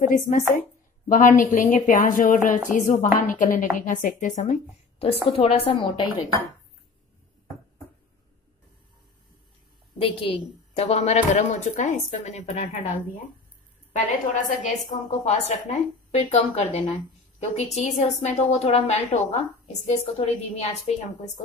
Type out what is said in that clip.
फिर इसमें से बाहर निकलेंगे प्याज और चीज़, वो बाहर निकलने लगेगा सेकते समय, तो इसको थोड़ा सा मोटा ही रखिए। देखिए तवा हमारा गर्म हो चुका है, इस पर मैंने पराठा डाल दिया है। पहले थोड़ा सा गैस को हमको फास्ट रखना है, फिर कम कर देना है, क्योंकि चीज़ है उसमें तो वो थोड़ा मेल्ट होगा, इसलिए इसको थोड़ी धीमी आंच पे ही हमको इसको।